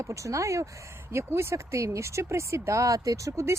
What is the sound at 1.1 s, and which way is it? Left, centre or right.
Speech, right.